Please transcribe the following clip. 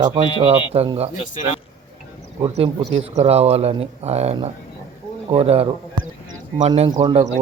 ప్రపంచవ్యాప్తంగా గుర్తింపు తీసుకురావాలని ఆయన కోరారు. మన్నెంకొండకు.